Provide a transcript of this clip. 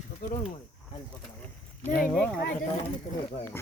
પકડો ને મને. હાલ પકડાવો. નહીં, નહીં, કાંઈ.